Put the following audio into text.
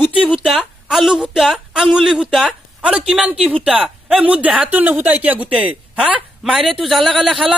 গুটি ফুটা, আলু ফুটা, আঙুলি ফুটা, আৰু কিমান কি ফুটা। এই মোৰ দেহাটো নুফুটাই কিয় গোটেই? হা, মাইৰে তো জ্বালা কালে খালা।